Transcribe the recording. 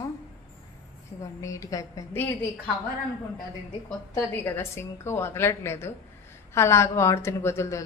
ఇదిగో నీట్గా అయిపోయింది. ఇది కవర్ అనుకుంటా, అది కొత్తది కదా, సింక్ వదలట్లేదు, అలాగ వాడుతున్న బదులు.